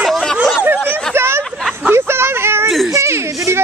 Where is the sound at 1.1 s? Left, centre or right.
Right.